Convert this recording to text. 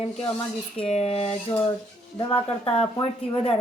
એમ કહેવા માંગીશ કે જો દવા કરતાં પોઈન્ટથી વધારે.